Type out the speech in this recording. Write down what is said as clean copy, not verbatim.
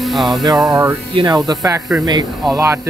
There are, you know, the factory make a lot.